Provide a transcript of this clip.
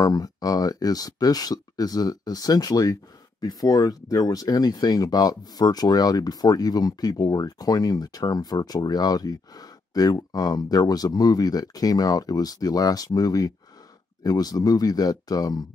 Is essentially before there was anything about virtual reality, before even people were coining the term virtual reality, there was a movie that came out. It was the last movie. It was the movie that